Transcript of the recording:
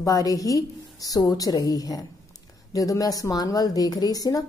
بارے ہی سوچ رہی ہے۔ جدوں میں آسمان ول دیکھ رہی سی نا۔